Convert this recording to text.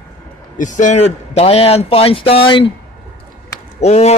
Is Senator Dianne Feinstein or